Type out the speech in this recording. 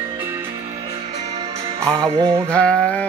I won't have.